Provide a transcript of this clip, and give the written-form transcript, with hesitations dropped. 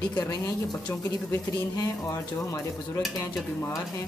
कर रहे हैं। ये बच्चों के लिए भी बेहतरीन है और जो हमारे बुज़ुर्ग हैं, जो बीमार हैं।